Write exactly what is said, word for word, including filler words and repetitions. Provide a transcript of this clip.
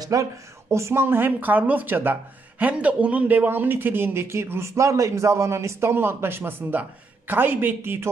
Osmanlı hem Karlofça'da hem de onun devamı niteliğindeki Ruslarla imzalanan İstanbul Antlaşması'nda kaybettiği